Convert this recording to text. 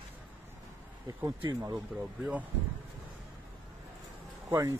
E continua l'obbrobrio. Qua inizia.